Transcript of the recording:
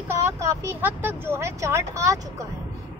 का काफ़ी हद तक जो है चार्ट आ चुका है।